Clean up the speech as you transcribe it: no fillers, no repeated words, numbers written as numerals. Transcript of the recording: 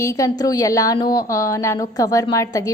ಈಗಂತೂ ಎಲ್ಲಾನು ನಾನು ಕವರ್ ಮಾಡಿ.